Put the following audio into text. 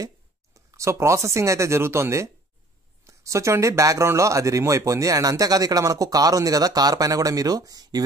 So processing అయితే జరుగుతుంది. So చూడండి, బ్యాక్గ్రౌండ్లో అది రిమూవ్ అయిపోయింది. అండ్ అంతేకాదు, ఇక్కడ మనకు కార్ ఉంది కదా, కార్ పైన కూడా మీరు ఈ